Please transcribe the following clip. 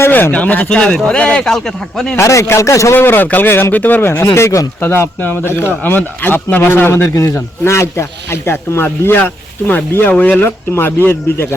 গাইবেন? আমরা তো চলে যাই। আরে কালকে থাকবো নি। আরে কালকে সবাই বড়, কালকে গান কইতে পারবেন? আজকেই কোন? দাদা, আপনি আমাদের আপনার বাসা আমাদেরকে নিয়ে যান। না, আচ্ছা আচ্ছা, তোমার বিয়া হয়ে লোক, তোমার বিয়ের বিয়ে।